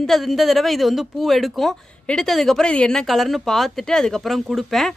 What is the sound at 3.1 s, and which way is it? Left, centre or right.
Speech, centre.